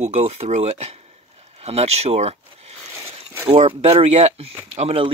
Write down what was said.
Will go through it. I'm not sure. Or better yet, I'm going to